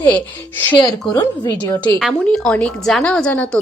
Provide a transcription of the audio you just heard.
Share করুন ভিডিওটি। এমনই অনেক জানা অজানা।